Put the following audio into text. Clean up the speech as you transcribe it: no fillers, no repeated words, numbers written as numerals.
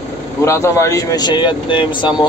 Uratowaliśmy się jednym samochodem.